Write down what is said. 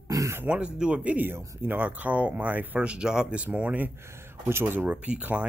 Wanted to do a video. You know, I called my first job this morning, which was a repeat client.